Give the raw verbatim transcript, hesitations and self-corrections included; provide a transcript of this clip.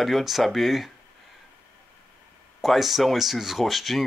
De saber quais são esses rostinhos.